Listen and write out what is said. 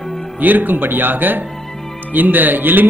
ஈர்க்கும்படியாக இந்த எளிமை.